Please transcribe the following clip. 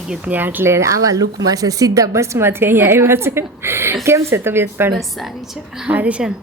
ગયું ત્યાં, એટલે આવા લુકમાં છે, સીધા બસમાંથી અહીંયા આવ્યા છે. કેમ છે તબિયત પાણી? બસ સારી છે. સારી છે ને?